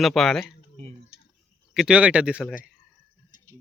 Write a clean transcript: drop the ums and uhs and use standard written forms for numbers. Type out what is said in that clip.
न पळालाय. किती वेळ गटात दिसेल काय?